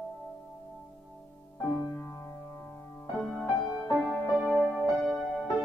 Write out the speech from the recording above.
(no speech)